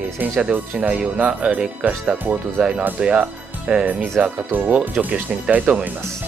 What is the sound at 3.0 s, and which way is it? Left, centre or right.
Speech, centre.